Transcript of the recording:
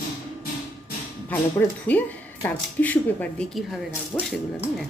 ভালো করে ধুয়ে তার টিস্যু পেপার দিয়ে কীভাবে রাখবো সেগুলো আমি।